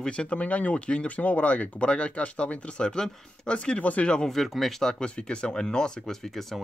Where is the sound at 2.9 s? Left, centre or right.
Centre.